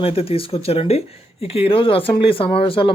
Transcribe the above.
అయితే తీసుకొచ్చారండి. ఇక ఈరోజు అసెంబ్లీ సమావేశాల.